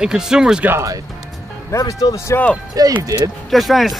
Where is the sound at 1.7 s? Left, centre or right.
Left.